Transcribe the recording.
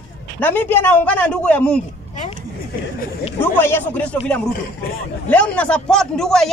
Na mimi pia naungana ndugu ya Mungu, ndugu wa Yesu Kristo William Ruto. Leo nina support ndugu ya.